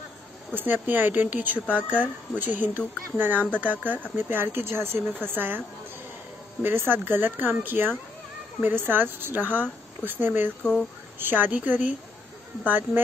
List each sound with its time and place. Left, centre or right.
0.8 s speech: right
6.6 s speech: right
10.6 s speech: centre
11.1 s speech: right